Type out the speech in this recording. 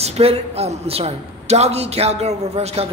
Doggy cowgirl, reverse cowgirl.